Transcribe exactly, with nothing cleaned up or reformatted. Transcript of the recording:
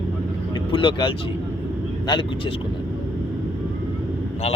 నిప్పుల్లో కాల్చి నాలుగు గుచ్చేసుకున్నారు.